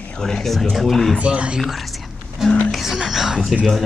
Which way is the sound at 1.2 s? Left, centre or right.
Right.